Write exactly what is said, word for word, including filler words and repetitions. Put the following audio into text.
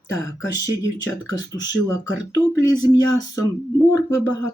Так, а ще, дівчатка, стушила картоплі з м'ясом, моркви багато.